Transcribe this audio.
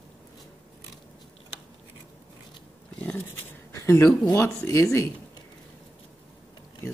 Yeah. Look what's easy.